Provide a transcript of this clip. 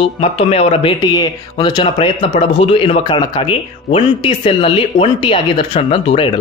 ಮತ್ತೊಮ್ಮೆ ಅವರ ಭೇಟಿಗೆ ಒಂದು ಜನ ಪ್ರಯತ್ನ ಪಡಬಹುದು ಎನ್ನುವ ಕಾರಣಕ್ಕಾಗಿ ಒಂಟಿ ಸೆಲ್ನಲ್ಲಿ ಒಂಟಿಯಾಗಿ ದರ್ಶನ್ ದೂರ ಇಡಲಾಗಿದೆ.